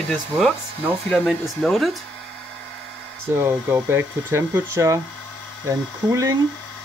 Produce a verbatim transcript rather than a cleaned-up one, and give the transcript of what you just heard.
This works. No filament is loaded. So go back to temperature and cooling.